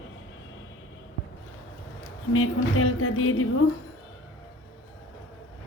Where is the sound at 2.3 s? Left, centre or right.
Left.